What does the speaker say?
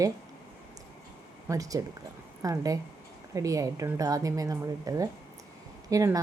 മൊരിച്ചെടുക്കുക. ആണ്ടേ റെഡിയായിട്ടുണ്ട്. ആദ്യമേ നമ്മളിട്ടത്. ഈ രണ്ടാം.